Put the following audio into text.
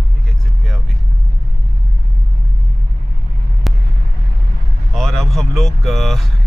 एक एग्जिट गया अभी। और अब हम लोग